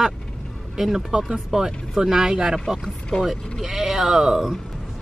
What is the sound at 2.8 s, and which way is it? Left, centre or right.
Speech, centre.